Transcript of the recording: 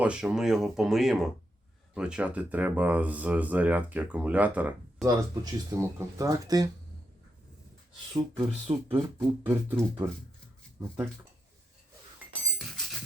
Що ми його помиємо. Почати треба з зарядки акумулятора. Зараз почистимо контакти. Супер, супер, пупер, трупер. Ну так.